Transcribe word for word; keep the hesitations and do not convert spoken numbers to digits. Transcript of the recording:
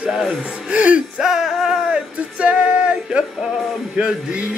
Chance. Time to take you home, your.